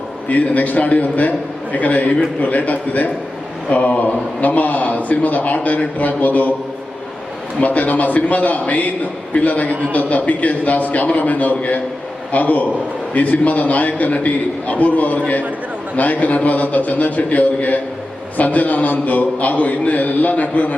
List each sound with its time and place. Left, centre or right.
0.3 s a man's voice: left
7.6 s a man's voice: left